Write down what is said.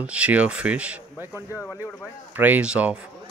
Shearfish, price of